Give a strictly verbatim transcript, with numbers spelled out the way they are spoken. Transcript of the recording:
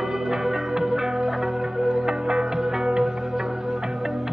(no speech)